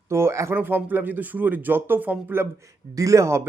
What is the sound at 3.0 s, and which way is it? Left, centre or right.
Speech, right.